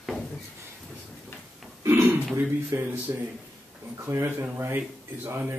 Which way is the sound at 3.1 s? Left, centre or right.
Right.